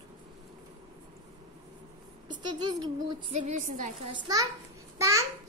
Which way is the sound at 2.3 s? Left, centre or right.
Centre.